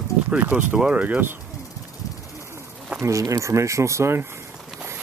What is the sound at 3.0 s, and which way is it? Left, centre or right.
Speech, right.